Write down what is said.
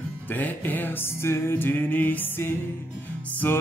Der Erste, den ich seh, soll.